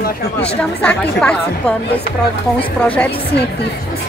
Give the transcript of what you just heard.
Estamos aqui participando com os projetos científicos.